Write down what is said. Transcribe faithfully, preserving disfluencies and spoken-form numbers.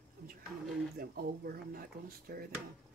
I'm trying to move them over. I'm not gonna stir them.